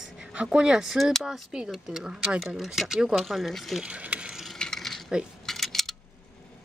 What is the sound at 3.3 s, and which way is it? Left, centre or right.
Speech, centre.